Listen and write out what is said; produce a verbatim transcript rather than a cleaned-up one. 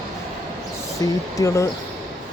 സീറ്റുകൾ.